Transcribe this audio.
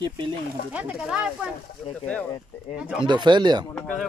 De Ofelia.